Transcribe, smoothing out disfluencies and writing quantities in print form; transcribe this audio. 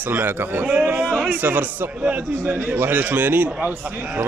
معاك أخويا 06 81.